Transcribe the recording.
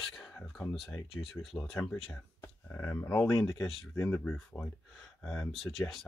Of condensate due to its low temperature, and all the indications within the roofoid suggest